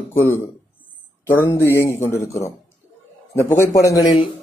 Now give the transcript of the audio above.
தொடர்ந்து இயங்கிக் கொண்டிருக்கிறோம். இந்த புகைப்படங்களில்.